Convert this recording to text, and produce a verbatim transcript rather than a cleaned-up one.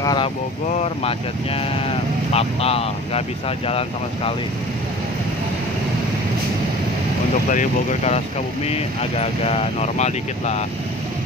Arah Bogor macetnya fatal, nggak bisa jalan sama sekali. Untuk dari Bogor ke arah Sukabumi agak-agak normal dikit lah.